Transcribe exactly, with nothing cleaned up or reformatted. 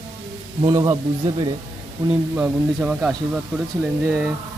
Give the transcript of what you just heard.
মনোভাব বুঝতে পেরে উনি গুন্ডিচা মাকে আশীর্বাদ করেছিলেন যে।